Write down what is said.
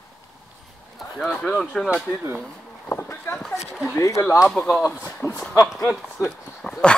Ja, das wäre doch ein schöner Titel. Die Wegelaberer auf Sinnsammeln.